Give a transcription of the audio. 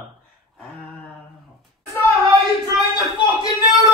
Ow. That's not how you drain the fucking noodles!